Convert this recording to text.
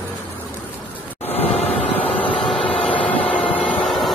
(no speech)